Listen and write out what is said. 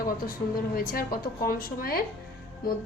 কত সুন্দর হয়েছে আর কত কম সময়ের মধ্যে।